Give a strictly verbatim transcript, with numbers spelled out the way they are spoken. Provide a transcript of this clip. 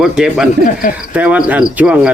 บ่เก็บอัน แต่ว่าอันช่วง